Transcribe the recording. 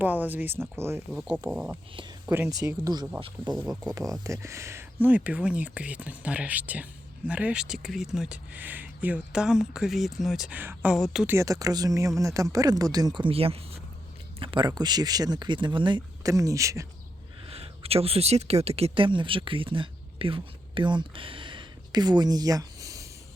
Звісно, коли викопувала корінці, їх дуже важко було викопувати. Ну і півонії квітнуть нарешті. Нарешті квітнуть. І отам квітнуть. А отут, я так розумію, у мене там перед будинком є пара кущів, ще не квітне, вони темніші. Хоча у сусідки отакий темний вже квітне. Півонія.